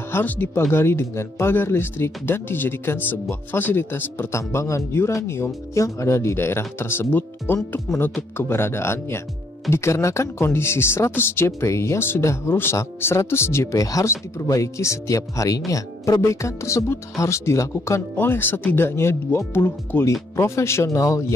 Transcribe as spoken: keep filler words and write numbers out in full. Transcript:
Harus dipagari dengan pagar listrik dan dijadikan sebuah fasilitas pertambangan uranium yang ada di daerah tersebut untuk menutup keberadaannya. Dikarenakan kondisi seratus J P yang sudah rusak, seratus J P harus diperbaiki setiap harinya. Perbaikan tersebut harus dilakukan oleh setidaknya dua puluh kuli profesional.